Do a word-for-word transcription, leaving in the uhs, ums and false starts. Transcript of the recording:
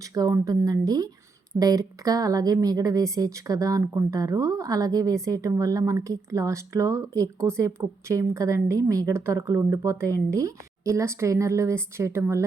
రుచిగా ఉంటుందండి. డైరెక్ట్గా అలాగే మీగడ వేసేయచ్చు కదా అనుకుంటారు. అలాగే వేసేయటం వల్ల మనకి లాస్ట్లో ఎక్కువసేపు కుక్ చేయం కదండి, మీగడ తొరకలు ఉండిపోతాయండి. ఇలా స్ట్రైనర్లో వేసి చేయటం వల్ల.